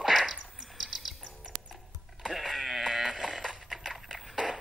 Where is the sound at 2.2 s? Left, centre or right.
Centre.